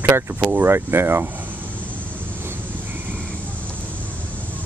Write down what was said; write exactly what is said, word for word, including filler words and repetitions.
Tractor pull right now.